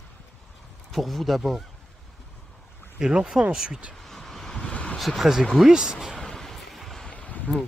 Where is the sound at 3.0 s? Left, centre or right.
Centre.